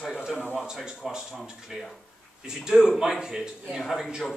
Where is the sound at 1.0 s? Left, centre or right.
Centre.